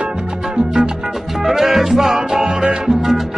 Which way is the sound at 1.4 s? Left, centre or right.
Centre.